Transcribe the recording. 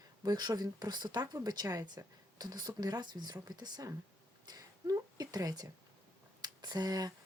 Бо якщо він просто так вибачається, то наступний раз він зробить те саме. Ну і третє. Це